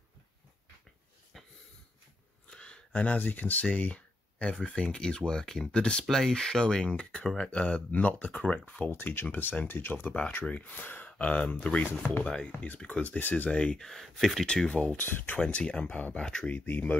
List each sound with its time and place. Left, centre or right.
2.5 s a sound: centre
2.9 s speech: left
3.6 s speech: left
6.0 s speech: centre; by 8.9 s left
8.9 s speech: left; by 13.8 s centre
13.8 s speech: centre
14.4 s speech: centre
14.8 s speech: left
15.3 s speech: centre